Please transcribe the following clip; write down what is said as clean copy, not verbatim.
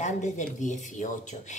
Desde el 18.